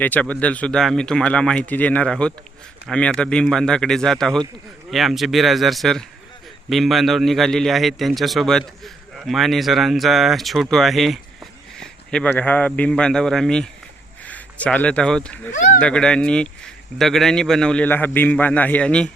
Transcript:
त्याच्याबद्दलसुद्धा आम्ही तुम्हाला माहिती देणार आहोत. आम्ही आता भीमबांधाकडे जात आहोत. हे आमचे बिराजदार सर भीमबांधावर निघालेले आहेत. त्यांच्यासोबत माने सरांचा छोटू आहे. हे बघा, हा भीमबांधावर आम्ही चालत आहोत. दगडांनी दगडांनी बनवलेला हा भीमबांध आहे आणि.